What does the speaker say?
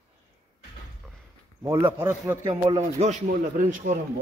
Mollar parod qilayotgan mollar emas, yosh mollar, birinchi qorin.